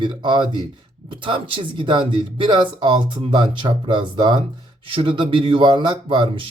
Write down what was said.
Bir A değil. Bu tam çizgiden değil. Biraz altından, çaprazdan. Şurada bir yuvarlak varmış.